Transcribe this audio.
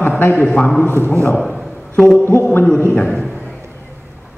ผัสได้ด้วยความรู้สึกของเราสุขทุกข์มันอยู่ที่ไหน?